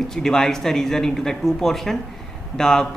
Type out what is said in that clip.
Which divides the region into the two portions. The